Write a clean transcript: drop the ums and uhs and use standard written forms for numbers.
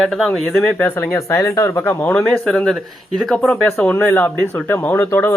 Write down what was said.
கேட்டதான் அவங்க எதுவுமே பேசலைங்க. சைலண்டா ஒரு பக்கம் மௌனமே சிறந்தது, இதுக்கப்புறம் பேச ஒண்ணும் இல்லை அப்படின்னு சொல்லிட்டு மௌனத்தோட.